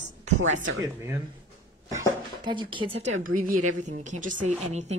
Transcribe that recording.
Presser. Kid, man. God, you kids have to abbreviate everything. You can't just say anything.